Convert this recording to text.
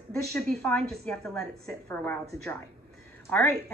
This should be fine, just you have to let it sit for a while to dry. All right,